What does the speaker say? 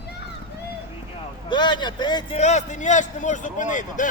Даня, третій раз ти м'яч не можеш зупинити.